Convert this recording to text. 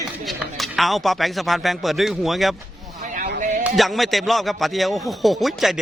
เอาปาแปงสะพานแพงเปิดด้วยหัวครับ ยังไม่เต็มรอบครับปาเตียโอ้โหใจเด็ด